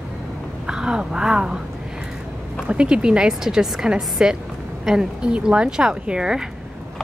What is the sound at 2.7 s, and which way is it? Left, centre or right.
A woman's voice, centre.